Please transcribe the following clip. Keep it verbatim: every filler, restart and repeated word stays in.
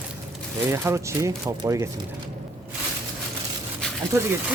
내일 하루치 더 버리겠습니다. 안 터지겠지?